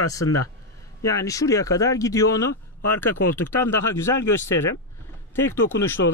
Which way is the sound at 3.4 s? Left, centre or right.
Left.